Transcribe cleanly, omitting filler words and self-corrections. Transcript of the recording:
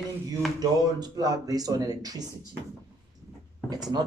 You don't plug this on electricity. It's not.